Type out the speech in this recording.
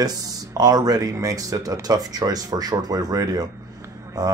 This already makes it a tough choice for shortwave radio.